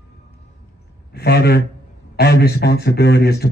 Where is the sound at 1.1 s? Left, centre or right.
Left.